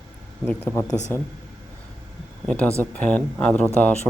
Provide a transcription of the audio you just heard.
দেখতে পারতেছেন। এটা হচ্ছে ফ্যান, আর্দ্রতা।